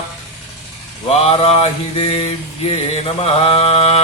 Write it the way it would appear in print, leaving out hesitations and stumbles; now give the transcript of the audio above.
వారాహిదేవ్యే నమః.